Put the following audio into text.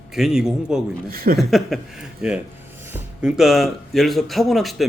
괜히 이거 홍보하고 있네. 예. 그러니까 예를 들어서 카고낚싯대.